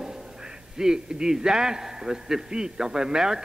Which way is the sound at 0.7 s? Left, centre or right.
Centre.